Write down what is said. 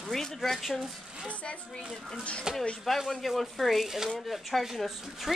Read the directions. It says read it. Anyways, you buy one, get one free, and they ended up charging us 3.